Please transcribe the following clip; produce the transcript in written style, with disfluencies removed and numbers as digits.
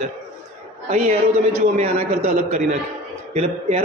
અહીં એરો તમે જુઓ, મેં આના કરતાં અલગ કરી નાખી, એટલે એરો.